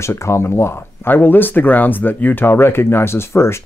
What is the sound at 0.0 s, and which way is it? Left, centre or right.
Speech, left.